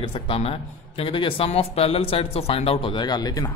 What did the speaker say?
कर सकता मैं, क्योंकि देखिए sum of parallel side तो फाइंड आउट हो जाएगा, लेकिन।